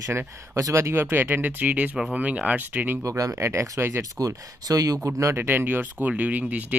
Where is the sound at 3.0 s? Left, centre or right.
Right.